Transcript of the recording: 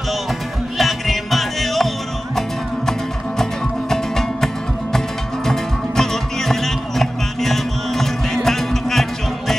Lágrimas de oro. Tú no tienes la culpa, mi amor, de tanto cachondeo.